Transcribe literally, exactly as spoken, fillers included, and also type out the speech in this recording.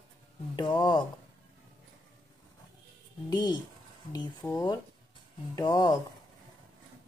dog. D. D for dog.